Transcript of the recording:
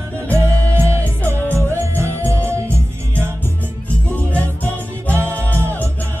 Eso es.